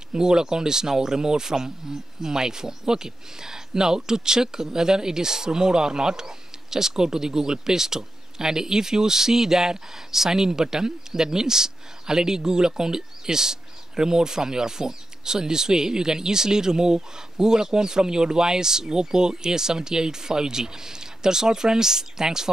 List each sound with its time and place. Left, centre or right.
0.1 s speech: right